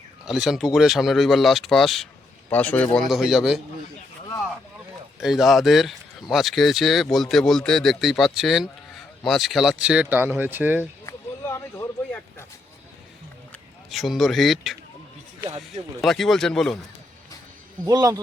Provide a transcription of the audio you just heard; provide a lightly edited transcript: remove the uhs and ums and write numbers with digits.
আলিশান পুকুরে সামনের রবিবার last pass pass হয়ে বন্ধ হয়ে যাবে। এই দাদাদের মাছ খেয়েছে বলতে বলতে দেখতেই পাচ্ছেন মাছ খেলাচ্ছে, টান হয়েছে, সুন্দর হিট। দাদা কি বলছেন বলুন? বললাম তো।